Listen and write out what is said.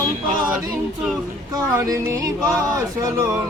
సంపాదించు, కాని నీ భాషలో.